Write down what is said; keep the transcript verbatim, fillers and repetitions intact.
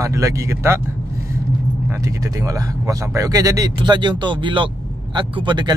Ada lagi ke tak? Nanti kita tengoklah aku sampai. Okey, jadi itu saja untuk vlog aku pada kali.